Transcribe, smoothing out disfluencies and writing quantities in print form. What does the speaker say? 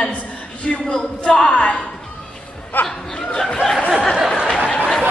You will die.